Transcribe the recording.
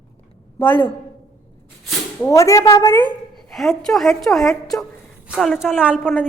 বলো। ওরে বাবারে, হ্যাঁচো হ্যাঁচো হ্যাঁচো, চলো চলো আলপনা।